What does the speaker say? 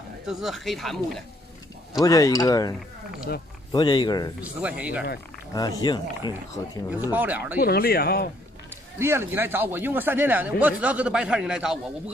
这是黑檀木的。多少钱一个？多少钱一根？ 10块钱一根。啊，行，挺好，挺合适。包了的，不能裂哈。裂了你来找我，用个3天2天，我只要搁这摆摊你来找我，我不。